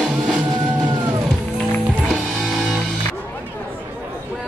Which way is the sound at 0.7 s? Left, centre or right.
Right.